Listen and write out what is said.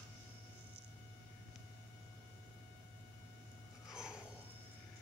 (no speech)